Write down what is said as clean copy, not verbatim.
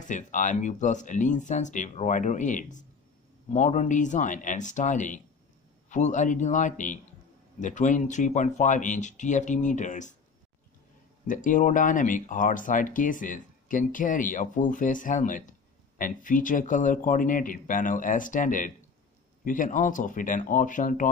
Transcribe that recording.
Maxxis IMU Plus lean sensitive rider aids, modern design and styling, full LED lighting, the twin 3.5-inch TFT meters. The aerodynamic hardside cases can carry a full-face helmet and feature color-coordinated panel as standard. You can also fit an optional top.